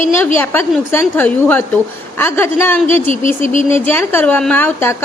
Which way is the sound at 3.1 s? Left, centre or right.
Left.